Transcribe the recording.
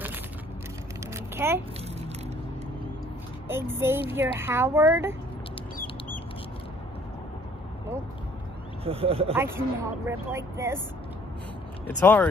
Okay. Xavier Howard. Nope. I cannot rip like this. It's hard.